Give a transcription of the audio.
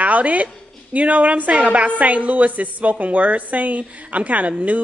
It. You know what I'm saying? About St. Louis's spoken word scene. I'm kind of new.